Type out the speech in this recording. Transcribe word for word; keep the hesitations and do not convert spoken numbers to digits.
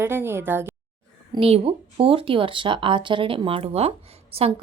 ಎರಡನೆಯದಾಗಿ, ನೀವು ಪೂರ್ತಿ ವರ್ಷ ಆಚರಣೆ ಮಾಡುವ ಸಂಕಲ್ಪ.